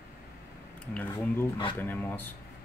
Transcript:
En el bundle no tenemos.